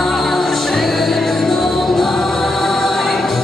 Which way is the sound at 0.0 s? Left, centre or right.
Centre.